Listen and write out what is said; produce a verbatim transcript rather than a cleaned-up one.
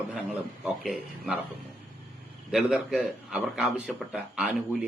മർദ്ദനങ്ങളും ഒക്കെ നടത്തുന്നു. ദളിതർക്ക് അവർക്കാവശ്യപ്പെട്ട ആനുകൂല്യങ്ങൾ.